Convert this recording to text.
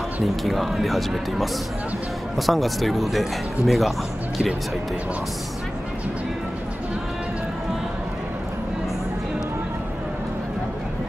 人気が出始めています。3月ということで梅が綺麗に咲いています。